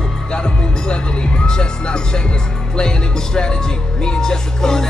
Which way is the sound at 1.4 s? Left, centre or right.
Centre.